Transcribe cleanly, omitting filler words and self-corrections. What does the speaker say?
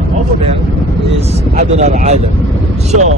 Over there is Adonara Island. So